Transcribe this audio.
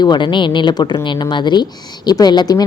உடனே எண்ணெயில் போட்டுருங்க என்ன மாதிரி. இப்போ எல்லாத்தையுமே.